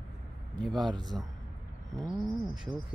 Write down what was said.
Nie bardzo. No, musiał.